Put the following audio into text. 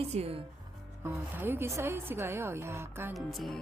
다육이 사이즈가요, 약간 이제